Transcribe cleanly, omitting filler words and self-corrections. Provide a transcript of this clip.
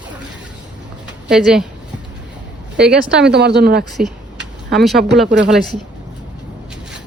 এই যে এই গাছটা আমি তোমার জন্য রাখছি, আমি সবগুলো করে ফেলেছি।